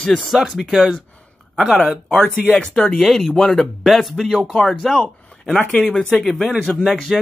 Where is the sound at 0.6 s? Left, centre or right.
Centre.